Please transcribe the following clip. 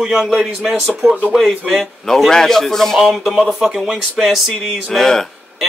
Young ladies, man, support the wave, man. No Hit me up for them the motherfucking Wingspan CDs, man. Yeah.